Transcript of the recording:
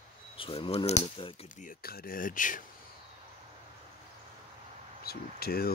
So I'm wondering if that could be a cut edge. See her tail.